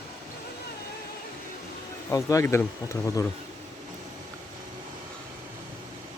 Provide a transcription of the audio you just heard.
Az daha gidelim o tarafa doğru.